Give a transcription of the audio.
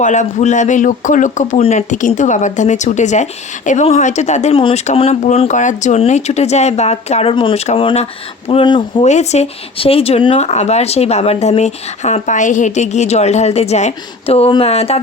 বলা ভুল হবে, লক্ষ লক্ষ পুণ্যার্থী কিন্তু বাবার ধামে ছুটে যায় এবং হয়তো তাদের মনস্কামনা পূরণ করার জন্যই ছুটে যায় বা কারোর মনস্কামনা পূরণ হয়েছে সেই জন্য আবার সেই বাবার ধামে পায়ে হেঁটে গিয়ে জল ঢালতে যায়। তো।